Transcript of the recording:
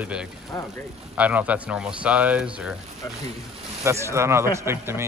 Big. Oh, great. I don't know if that's normal size or... I mean, that's, yeah. I don't know, it looks big to me.